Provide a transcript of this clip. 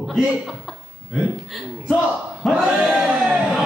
2, 서! 화이팅!